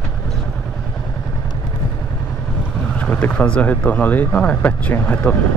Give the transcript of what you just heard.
Acho que vou ter que fazer o retorno ali. Ah, é pertinho o retorno.